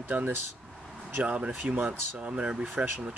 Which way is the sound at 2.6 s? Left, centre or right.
Right.